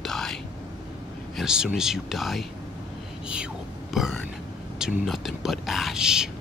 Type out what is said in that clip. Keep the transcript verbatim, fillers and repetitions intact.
Die. And as soon as you die, you will burn to nothing but ash.